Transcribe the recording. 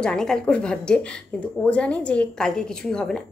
জানে কালকে ওর বার্থডে, কিন্তু ও জানে যে কালকে কিছুই হবে না।